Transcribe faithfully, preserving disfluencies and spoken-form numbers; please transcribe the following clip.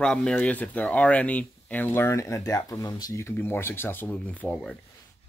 Problem areas, if there are any, and learn and adapt from them so you can be more successful moving forward.